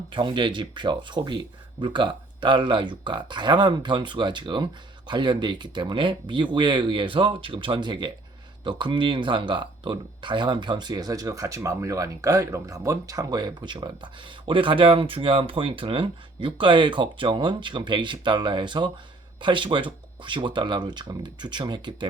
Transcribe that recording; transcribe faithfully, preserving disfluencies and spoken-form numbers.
경제지표, 소비, 물가, 달러, 유가 다양한 변수가 지금 관련돼 있기 때문에 미국에 의해서 지금 전 세계 또 금리 인상과 또 다양한 변수에서 지금 같이 맞물려 가니까 여러분들 한번 참고해 보시기 바랍니다. 올해 가장 중요한 포인트는 유가의 걱정은 지금 백이십 달러에서 팔십오에서 구십오 달러로 지금 주춤했기 때문에.